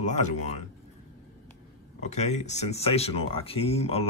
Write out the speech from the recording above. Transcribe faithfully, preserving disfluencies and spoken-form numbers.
Olajuwon. Okay, sensational. Hakeem Olajuwon.